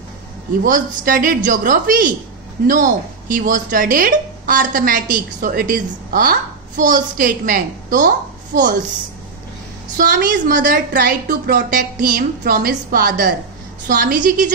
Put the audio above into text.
He was studied geography? No, he was studied arithmetic. So it is a false statement. तो false. Swami's mother tried to protect him from his father. Swami ji की जो